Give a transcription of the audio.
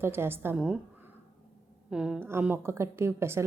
చేస్తాము. ఆ మొక్క కట్టి పెసలు.